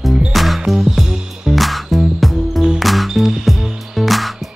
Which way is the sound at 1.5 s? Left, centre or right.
Centre.